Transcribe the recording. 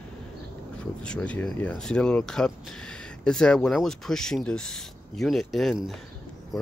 Focus right here. Yeah, see that little cup? It's that when I was pushing this unit in, when